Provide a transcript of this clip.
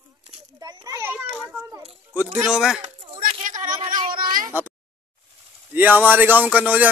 कुछ दिनों में पूरा खेत हरा भरा हो रहा है। ये हमारे गांव का नौजवान।